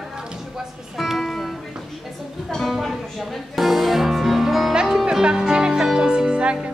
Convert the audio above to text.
Je vois ce que ça donne. Elles sont toutes à revoir, les Donc là, tu peux partir et faire ton zigzag.